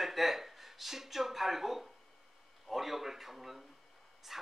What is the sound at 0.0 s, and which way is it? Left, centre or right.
Speech, centre.